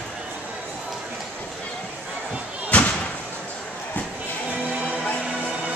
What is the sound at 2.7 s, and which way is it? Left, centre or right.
Slam, left.